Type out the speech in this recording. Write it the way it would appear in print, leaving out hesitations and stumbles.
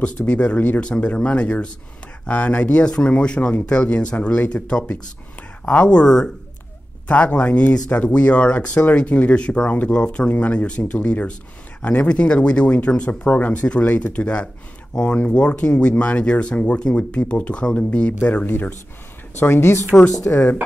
Us to be better leaders and better managers, and ideas from emotional intelligence and related topics. Our tagline is that we are accelerating leadership around the globe, turning managers into leaders. And everything that we do in terms of programs is related to that, on working with managers and working with people to help them be better leaders. So in this first